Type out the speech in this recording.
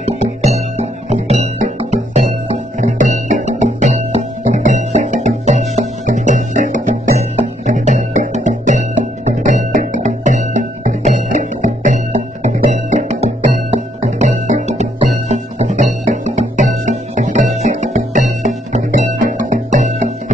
(no speech)